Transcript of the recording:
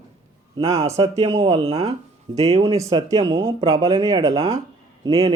నా అసత్యము వలన దేవుని సత్యము ప్రబలిన ఎడల నేను.